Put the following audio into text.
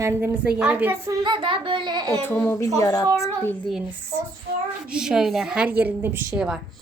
Kendimize yeni bir Arkasında da böyle otomobil yarattık bildiğiniz. Fosforlu Şöyle her yerinde bir şey var.